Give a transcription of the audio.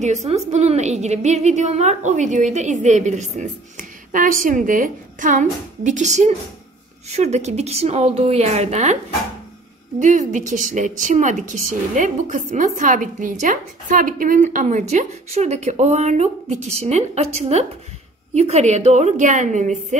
Diyorsanız bununla ilgili bir videom var. O videoyu da izleyebilirsiniz. Ben şimdi tam dikişin, şuradaki dikişin olduğu yerden düz dikişle, çima dikişiyle bu kısmı sabitleyeceğim. Sabitlememin amacı şuradaki overlock dikişinin açılıp yukarıya doğru gelmemesi.